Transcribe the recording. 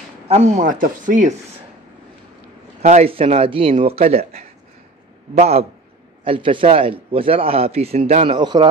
أما تفصيص هاي السنادين وقلع بعض الفسائل وزرعها في سندانة أخرى.